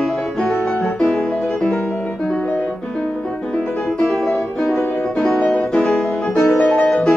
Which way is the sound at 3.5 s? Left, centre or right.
Centre.